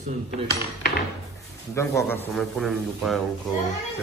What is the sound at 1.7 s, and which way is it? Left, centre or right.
A man's voice, centre.